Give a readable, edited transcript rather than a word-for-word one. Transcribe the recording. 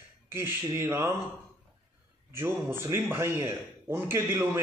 कि श्री राम जो मुस्लिम भाई हैं उनके दिलों में।